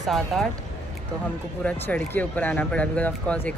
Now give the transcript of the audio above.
7-8, तो हमको पूरा चढ़ के ऊपर आना पड़ा because of course एक।